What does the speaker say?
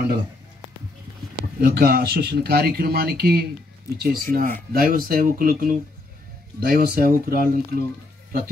మండలం యొక్క అసోసియేషన్ కార్యక్రమానికి విచ్చేసిన దైవ సేవకులకును దైవ సేవకురాళ్ళకును ప్రతి.